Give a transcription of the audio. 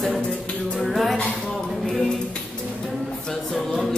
Said that you were right for me. I felt so lonely.